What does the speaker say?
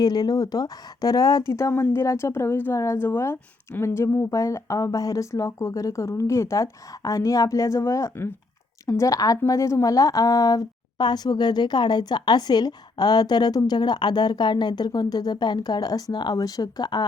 गेलेलो होतो. तर तिथं मंदिराच्या प्रवेशद्वाराजवळ म्हणजे मोबाईल बाहेरच लॉक वगैरे करून घेतात आणि आपल्याजवळ जर आतमध्ये तुम्हाला पास वगैरे काढायचा असेल तर तुमच्याकडं आधार कार्ड नाहीतर कोणतं तर पॅन कार्ड असणं आवश्यक.